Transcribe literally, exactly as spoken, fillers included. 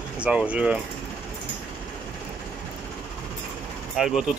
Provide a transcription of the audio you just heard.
Założyłem. Albo tutaj.